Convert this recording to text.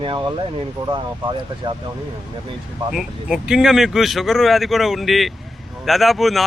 వల్ల నేను కూడా పాదయాత్ర చేద్దామని నిర్ణయించి పాదయాత్ర చేశాను. ముఖ్యంగా మీకు షుగర్ వ్యాధి కూడా ఉండి దాదాపు